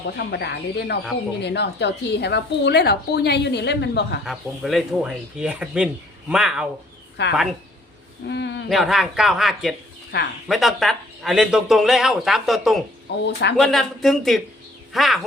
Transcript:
บ่ธรรมดาเลยเด้เนาะ ครับ ภูมิอยู่นี่เนาะเจ้าที่ให้ว่าปูเลยเหรอปูใหญ่อยู่นี่เลยแมันบ่ค่ะ ครับผมก็เลยโทรให้พี่แอดมินมาเอา ค่ะ ฝัน อืม แนวทาง 957 ค่ะ ไม่ต้องตัดเล่นตรงๆเลยเฮ้าสามตัวตรง โอ้สาม วันนั้นถึงถึก5